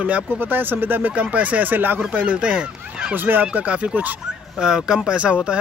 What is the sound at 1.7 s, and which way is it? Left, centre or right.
Speech, right.